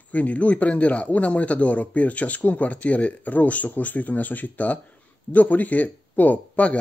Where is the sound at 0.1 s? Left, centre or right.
Left.